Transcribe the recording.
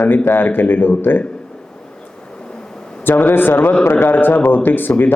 तयार केलेले होते, ज्यामध्ये सर्वच प्रकारच्या भौतिक सुविधा.